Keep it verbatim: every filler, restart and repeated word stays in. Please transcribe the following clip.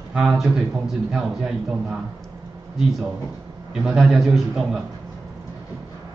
它就可以控制。你看我现在移动它，Z 轴，有没有？大家就一起动了。